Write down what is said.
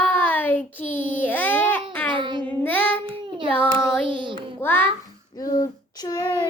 절기를 않는 여인과 유출.